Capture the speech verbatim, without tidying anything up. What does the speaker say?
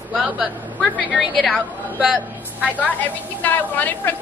Well, but we're figuring it out. But I got everything that I wanted from